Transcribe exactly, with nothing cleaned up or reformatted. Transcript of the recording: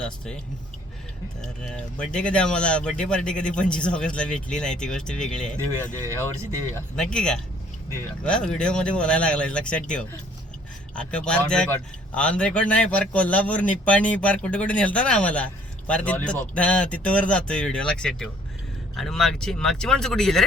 असतोय. तर बड्डे कधी आम्हाला बड्डे पार्टी कधी पंचवीस ऑगस्टला भेटली नाही, ती गोष्ट वेगळी आहे. देऊया देऊया, या वर्षी देऊया. नक्की का? देऊया. व्हिडिओ मध्ये बोलायला लागलाय, लक्षात ठेव. अख्खं पार On record. On record नाही, पार कोल्हापूर, निपाणी, पार कुठे कुठे नेलता ना आम्हाला, पार तिथं. Lollipop. हा, तिथं वर जातोय व्हिडिओ, लक्षात ठेव. आणि मागची मागची माणसं कुठे गेले रे?